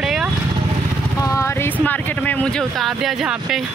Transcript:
पड़ेगा। और इस मार्केट में मुझे उतार दिया जहाँ पे।